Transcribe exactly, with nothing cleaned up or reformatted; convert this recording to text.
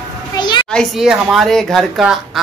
Guys ये हमारे घर का।